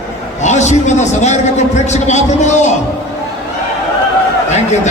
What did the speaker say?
ಆಶೀರ್ವಾದ ಸದಾ ಇರಬೇಕು ಪ್ರೇಕ್ಷಕ ಮಹಾಪ್ರಭು. Thank you.